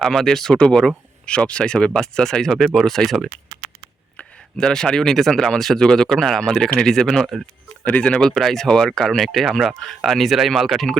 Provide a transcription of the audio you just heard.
আমাদের ছোট বড় সব সাইজ হবে, বাচ্চা সাইজ হবে, বড় সাইজ হবে। যারা শাড়িও নিতে চান তারা আমাদের সাথে যোগাযোগ করবেন। আর আমাদের এখানে রিজনেবল প্রাইস হওয়ার কারণ একটাই, আমরা নিজেরাই মাল কাটিং করি।